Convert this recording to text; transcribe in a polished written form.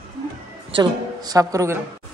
चलो साफ करोगे ना।